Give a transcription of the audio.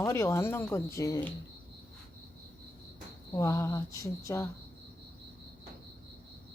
허리 왔는 건지. 와, 진짜.